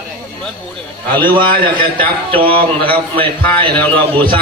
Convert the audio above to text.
หรือว่าอยากจะจับจองนะครับ ไม้พายนะครับ หรือว่าบูชา